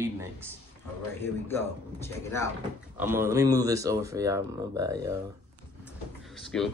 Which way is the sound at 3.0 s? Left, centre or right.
Centre.